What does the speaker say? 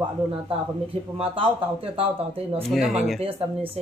Lo na ta ko mitlhi puma tao tao te, tao tao te, no so na man testimony sei.